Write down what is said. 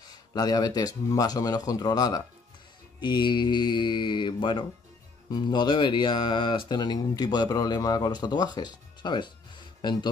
La diabetes más o menos controlada. Y bueno, no deberías tener ningún tipo de problema con los tatuajes, ¿sabes? Entonces,